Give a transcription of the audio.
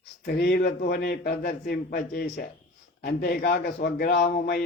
స్త్రీలతోనే ప్రదర్శింపచేశారు. అంతేకాక స్వగ్రామమైన